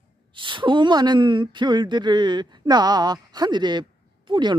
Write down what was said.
수많은 별들을 나 하늘에 뿌려.